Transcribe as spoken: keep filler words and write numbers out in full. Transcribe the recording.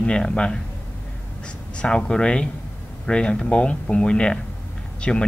នាក់បាទ South Korea កូរ៉េខាងត្បូងប្រាំមួយនាក់។